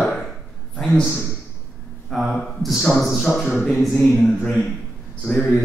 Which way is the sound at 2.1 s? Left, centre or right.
Centre.